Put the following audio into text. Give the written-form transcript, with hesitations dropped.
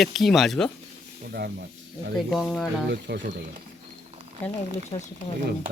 কি মাছ গো? ওটা আর মাছ। এটা গঙ্গার। এগুলো 600 টাকা। কেন এগুলো 600 টাকা?